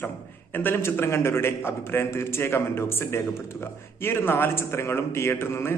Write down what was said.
എന്തായാലും ചിത്രം കണ്ടവരുടെ അഭിപ്രായം തീർച്ചയായും കമന്റ് ബോക്സിൽ രേഖപ്പെടുത്തുക. ഈ ഒരു 4 ചിത്രങ്ങളും തിയേറ്ററിൽ നിന്ന്